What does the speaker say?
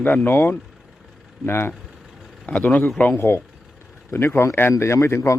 ด้านโน้น นะ ตรงนั้นคือคลอง6ตัวนี้คลองแอนแต่ยังไม่ถึงคลอง